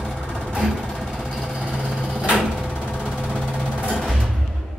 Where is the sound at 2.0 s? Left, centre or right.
Centre.